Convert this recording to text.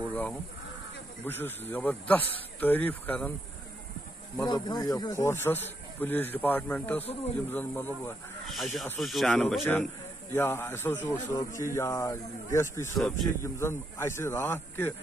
बोल रहा हूँ। बह जबरदस्त तारीफ करान मतलब ये forces, police departments यम जन मतलब अस SHO या SHO صٲب چھِ یا DSP صٲب چھِ، یِم زن اَسہِ راتھ تہِ۔